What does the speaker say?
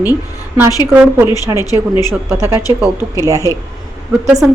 Nashik road police ठाण्याचे गुन्हे शोध पथकाचे कौतुक केले आहे. वृत्तसंकलन.